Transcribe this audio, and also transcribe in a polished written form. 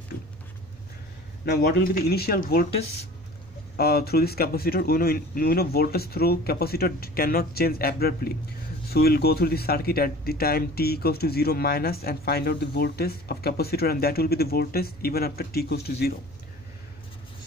Now what will be the initial voltage through this capacitor? We know voltage through capacitor cannot change abruptly. So we'll go through the circuit at the time t equals to 0 minus and find out the voltage of capacitor, and that will be the voltage even after t equals to 0.